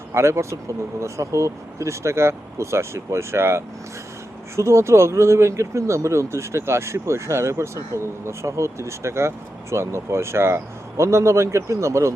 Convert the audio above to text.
2.5% প্রণোদনা সহ 30 টাকা 85 পয়সা। শুধুমাত্র অগ্রণী ব্যাংকের পিন নাম্বারে 29 টাকা 80 পয়সা, 2.5% প্রণোদনা সহ 30 টাকা 54 পয়সা। অন্যান্য ব্যাংকের পিন নাম্বারে।